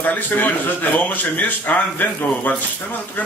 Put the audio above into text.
Τα λύσετε μόνοι σας. Όμως εμείς, αν δεν το βάλετε στο θέμα, θα το κάνουμε.